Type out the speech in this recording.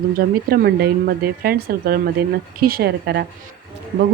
तुमच्या मित्रमंडळींमध्ये, फ्रेंड सर्कलमध्ये नक्की शेअर करा. बघू.